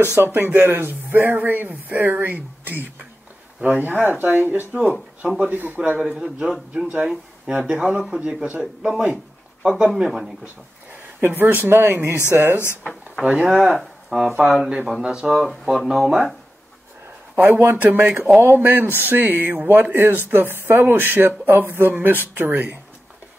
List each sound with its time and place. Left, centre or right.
0.2 s a man's voice: right
5.9 s speech: centre
10.4 s a sound: right
11.6 s speech: right
13.2 s speech: centre
17.4 s speech: right